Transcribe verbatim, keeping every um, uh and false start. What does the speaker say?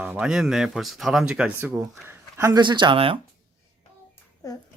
많이 했네. 벌써 다람쥐까지 쓰고. 한글 쓸 줄 아나요? 응.